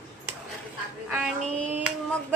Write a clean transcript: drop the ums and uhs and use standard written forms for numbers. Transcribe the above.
आणि मग.